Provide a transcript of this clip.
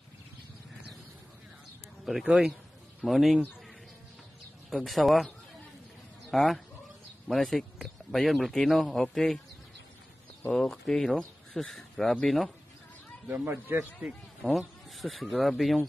Parikoy, morning. Cagsawa. Ha? Mana si Bayon Volcano. Okay. Okay, no? Sus, grabe, no? The majestic. Oh, sus, grabe yung